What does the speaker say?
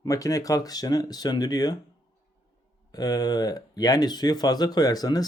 Makine kalkışını söndürüyor. Yani suyu fazla koyarsanız.